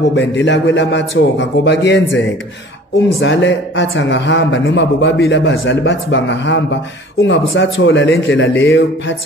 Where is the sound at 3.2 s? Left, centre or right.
Left.